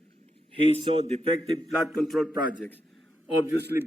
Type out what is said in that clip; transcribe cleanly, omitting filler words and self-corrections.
He saw defective flood control projects obviously.